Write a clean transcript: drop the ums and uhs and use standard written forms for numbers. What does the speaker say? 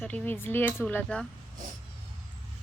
तरी विजली आहे चूल आता.